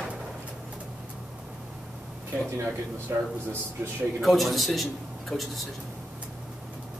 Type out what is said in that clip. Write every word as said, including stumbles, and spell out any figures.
Canty not getting the start, was this just shaking up? Coach's decision. Coach's decision.